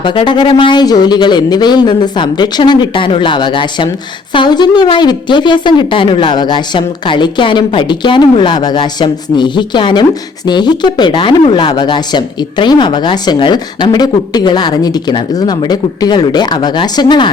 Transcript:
അപകടകരമായ ജോലികൾ എന്നിവയിൽ നിന്ന് സംരക്ഷണം കിട്ടാനുള്ള അവകാശം, സൗജന്യമായി വിദ്യാഭ്യാസം കിട്ടാനുള്ള അവകാശം, കളിക്കാനും പഠിക്കാനുമുള്ള അവകാശം, സ്നേഹിക്കാനും സ്നേഹിക്കപ്പെടാനുമുള്ള അവകാശം. ഇത്രയും അവകാശങ്ങൾ നമ്മുടെ കുട്ടികൾ അറിഞ്ഞിരിക്കണം. ഇത് നമ്മുടെ കുട്ടികളുടെ അവകാശങ്ങളാണ്.